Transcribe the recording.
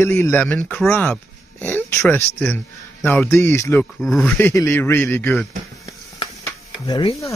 Lemon crab. Interesting. Now these look really, really good. Very nice.